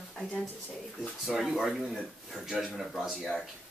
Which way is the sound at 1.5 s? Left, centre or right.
Centre.